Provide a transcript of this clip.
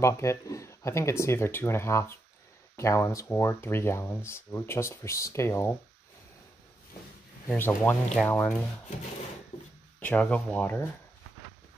Bucket. I think it's either 2.5 gallons or 3 gallons. Just for scale, here's a 1 gallon jug of water.